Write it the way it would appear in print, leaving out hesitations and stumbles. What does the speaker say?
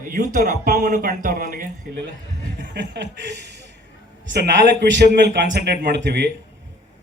Youth ಅವ್ರ ಅಪ್ಪ ಅಮ್ಮನೂ ಕಾಣ್ತಾವ್ರು ನನಗೆ ಇಲ್ಲೆಲ್ಲ. ಸೊ ನಾಲ್ಕು ವಿಷಯದ ಮೇಲೆ ಕಾನ್ಸಂಟ್ರೇಟ್ ಮಾಡ್ತೀವಿ.